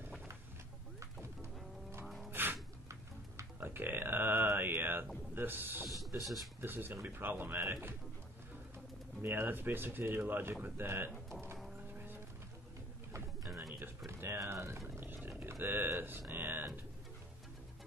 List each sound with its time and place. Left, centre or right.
2.0 s music: centre
2.3 s music: right
3.5 s a sound: right
5.3 s speech: right
5.9 s speech: centre
6.6 s speech: right
9.2 s speech: right
13.7 s pigeon: right
15.2 s a sound: right